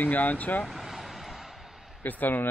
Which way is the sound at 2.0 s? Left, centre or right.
Left.